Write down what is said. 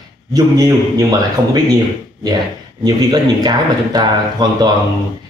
Dùng nhiều nhưng mà lại không có biết nhiều. Yeah. Nhiều khi có những cái mà chúng ta hoàn toàn.